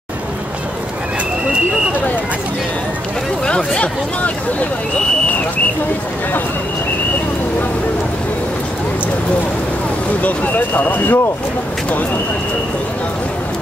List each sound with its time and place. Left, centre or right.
3.4 s speech: centre
10.2 s speech: left